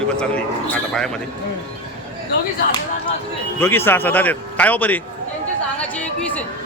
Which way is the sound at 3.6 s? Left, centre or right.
Centre.